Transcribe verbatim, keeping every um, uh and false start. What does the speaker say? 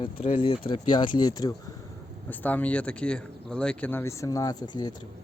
три літри, п'ять літрів. Ось там є такі великі на вісімнадцять літрів.